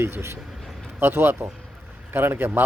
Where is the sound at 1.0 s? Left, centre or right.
Right.